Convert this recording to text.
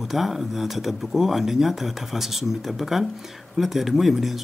ቦታ ተጠብቆ አንደኛ ተፋሰሱም ይጠበቃል፣ ሁለተኛ ደግሞ የመድኃኒት።